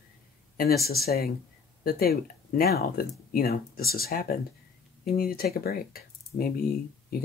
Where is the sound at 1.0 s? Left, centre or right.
Left.